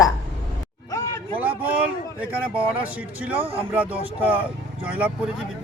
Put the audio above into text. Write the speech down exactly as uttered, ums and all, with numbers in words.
ফলাফল এখানে বারোটা সিট ছিল, আমরা দশটা জয়লাভ করেছি।